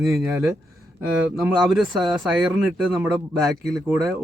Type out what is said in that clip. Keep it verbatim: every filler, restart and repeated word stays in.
കഴിഞ്ഞാൽ നമ്മൾ അവർ സൈറണിട്ട് നമ്മുടെ ബാക്കിൽ കൂടെ.